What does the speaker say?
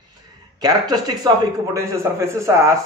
Characteristics of equipotential surfaces are